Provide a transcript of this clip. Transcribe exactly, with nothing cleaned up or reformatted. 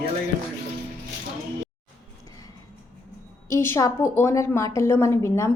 ఈ shop owner మాటల్లో మనం విన్నాం.